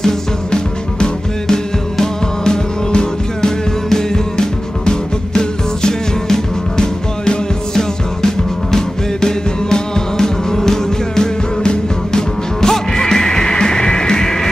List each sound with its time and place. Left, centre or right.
0.0 s music: left